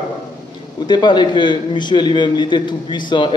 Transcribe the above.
Ou te pale ke misye li menm li te tou pwisan.